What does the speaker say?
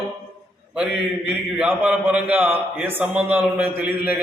మరి వీరికి వ్యాపార పరంగా ఏ సంబంధాలు ఉన్నాయో తెలియదులే.